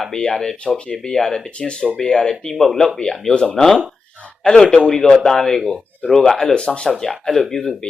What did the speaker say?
ပေးရတယ်ဖျော်ဖြေပေးရတယ်တချင်းဆိုပေးရတယ်တီးမှုတ်လောက်ပေးရမျိုးစုံနော်။အဲ့လိုတူရီတော်သားလေးကိုသူတို့ကအဲ့လိုစောင့်ရှောက်ကြအဲ့လိုပြုစုပေး။